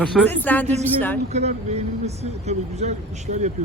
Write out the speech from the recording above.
Seslendirmişler. Dizilerinin bu kadar beğenilmesi tabii güzel işler yapıyor.